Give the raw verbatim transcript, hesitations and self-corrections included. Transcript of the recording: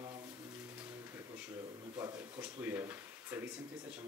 м, перепрошую, ми плати, коштує це вісім тисяч, а